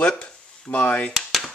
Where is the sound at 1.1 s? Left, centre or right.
Centre.